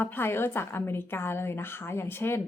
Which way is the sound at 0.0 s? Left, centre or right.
Left.